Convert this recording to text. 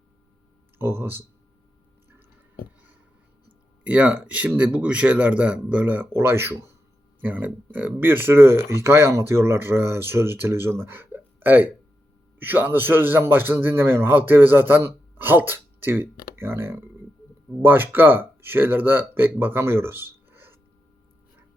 Oha. Ya şimdi bu gibi şeylerde böyle olay şu. Yani bir sürü hikaye anlatıyorlar Sözcü televizyonda. Ey, şu anda Sözcü'den başkasını dinlemiyorum. Halk TV zaten Halt TV. Yani başka şeylerde pek bakamıyoruz.